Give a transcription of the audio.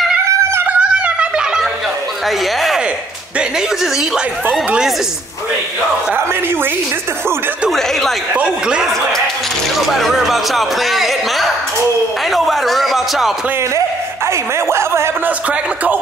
Hey, yeah. Then you just eat like 4 glizzies. How many you eat? This dude ate like 4 glizzies. Ain't nobody worried about y'all playing that, man. Ain't nobody worried about y'all playing that. Hey, man, whatever happened to us cracking the coke?